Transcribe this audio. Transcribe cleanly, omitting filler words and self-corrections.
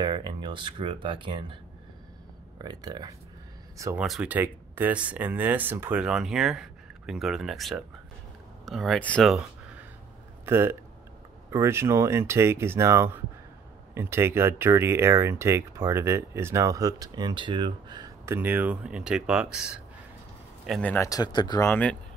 There, and you'll screw it back in right there. So once we take this and this and put it on here, we can go to the next step. All right, so the original intake is now, dirty air intake part of it is now hooked into the new intake box. And then I took the grommet.